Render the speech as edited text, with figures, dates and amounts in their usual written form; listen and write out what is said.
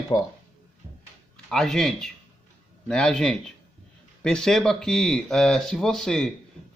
Ó, agente, né? Agente. Perceba que se você